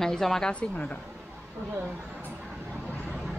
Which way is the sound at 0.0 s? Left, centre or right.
Centre.